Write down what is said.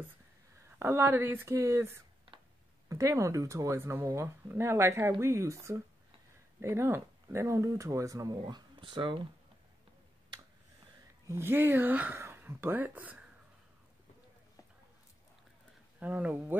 A lot of these kids, they don't do toys no more. Not like how we used to. They don't. They don't do toys no more. So, yeah. But I don't know what.